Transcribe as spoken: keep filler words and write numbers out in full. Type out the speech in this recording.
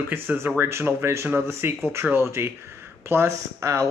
Lucas's original vision of the sequel trilogy. Plus, uh,